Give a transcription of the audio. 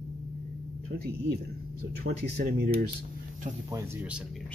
20 even. So 20 centimeters, 20.0 centimeters.